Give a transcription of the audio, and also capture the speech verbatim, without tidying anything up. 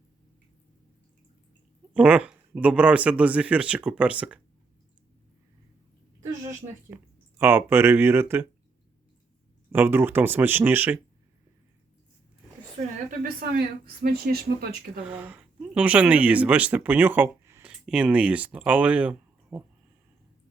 О, добрався до зефірчику персик. Ти ж ж не хотів. А перевірити. А вдруг там смачніший? Соня, я тобі самі смачні шматочки давала. Ну, вже не їсть, бачите, понюхав і не їсть. Але.